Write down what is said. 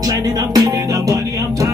Planet, I'm getting the money, I'm tired.